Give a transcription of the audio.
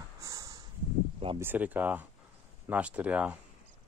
La Biserica Nașterea.